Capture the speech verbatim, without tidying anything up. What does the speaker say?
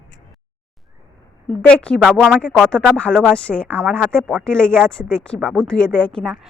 দেখি বাবু আমাকে কতটা ভালোবাসে। আমার হাতে পটি লেগে আছে, দেখি বাবু ধুয়ে দেয় কিনা।